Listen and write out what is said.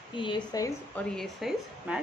कि ये साइज़ और ये साइज़ मैच।